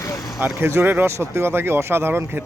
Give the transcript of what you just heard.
আর খেজুরের রস সত্যি কথা কি অসাধারণ খেতে।